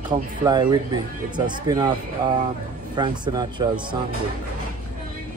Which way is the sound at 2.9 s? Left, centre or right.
Centre.